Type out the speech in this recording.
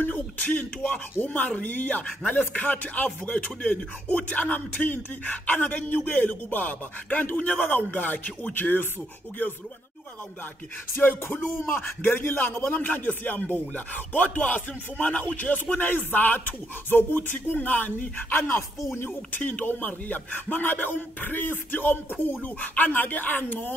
Ukuthintwa uMaria ngalesikhathi avuka ethuneni, uthi angamthinti angakenyukeli kubaba. Kanti unyaka kawungakhi uJesu ukuyezulu? Unyaka kawungakhi? Siyoyikhuluma ngelinye ilanga, bona namhlanje siyambula. Kodwa simfumana uJesu kunezizathu zokuthi kungani angafuni ukuthintwa uMaria. Mangabe umpristi omkhulu angake angcono.